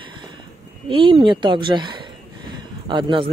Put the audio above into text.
И мне также одна